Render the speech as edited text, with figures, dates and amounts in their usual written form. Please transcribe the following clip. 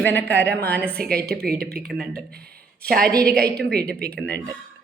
ജീവനക്കാരെ മാനസികമായിട്ട് പീഡിപ്പിക്കുന്നുണ്ട്, ശാരീരികമായിട്ടും പീഡിപ്പിക്കുന്നുണ്ട്.